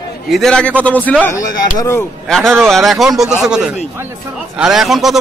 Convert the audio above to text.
ঈদের আগে কত বলছিল? 18। 18। আর এখন বলতেছে কত? আর এখন কত?